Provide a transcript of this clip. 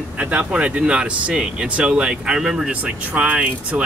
At that point, I didn't know how to sing. And so, like, I remember just, like, trying to,